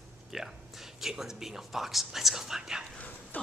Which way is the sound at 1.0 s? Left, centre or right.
Centre.